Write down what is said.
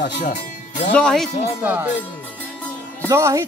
Yaşa. Zahid Muxtar. Zahid.